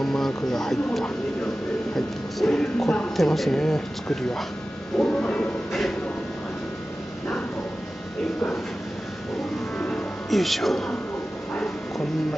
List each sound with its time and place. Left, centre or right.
0.0 s speech: centre
4.9 s music: centre
5.7 s a sound: centre
10.3 s speech: centre